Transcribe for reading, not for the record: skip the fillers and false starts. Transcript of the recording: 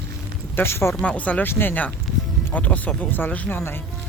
Też forma uzależnienia od osoby uzależnionej.